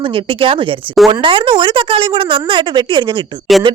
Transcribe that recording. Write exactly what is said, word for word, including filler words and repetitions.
ഞെട്ടിക്കാന്ന് വിചാരിച്ചു. ഉണ്ടായിരുന്ന ഒരു തക്കാളിയും കൂടെ നന്നായിട്ട് വെട്ടി അരിഞ്ഞങ്ങ് ഇട്ടു. എന്നിട്ട്.